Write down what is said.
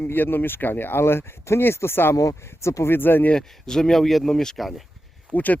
Jedno mieszkanie, ale to nie jest to samo, co powiedzenie, że miał jedno mieszkanie. Uczę.